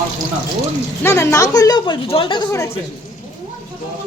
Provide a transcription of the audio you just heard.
না না, না করলেও বলবি, জলটা তো ভরেছে।